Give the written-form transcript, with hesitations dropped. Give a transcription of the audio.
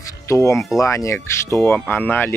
В том плане, что она